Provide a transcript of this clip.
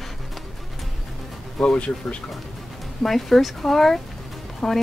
What was your first car? My first car, Pontiac.